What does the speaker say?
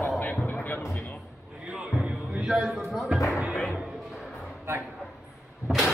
Widziałeś go, co? Tak.